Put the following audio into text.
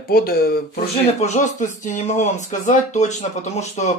Под пружины по жесткости не могу вам сказать точно, потому что